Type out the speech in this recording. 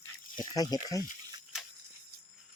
เห็ดไข่ เห็ดไข่